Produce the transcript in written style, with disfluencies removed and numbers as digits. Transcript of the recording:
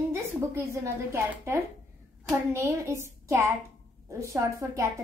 In this book is another character. Her name is Cat, short for Catherine.